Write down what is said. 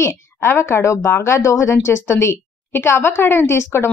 Avocado బాగా దోహదం చేస్తుంది. ఇక అవకాడోని తీసుకోవడం.